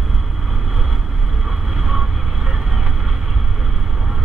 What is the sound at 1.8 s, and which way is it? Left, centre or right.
Vehicle, centre.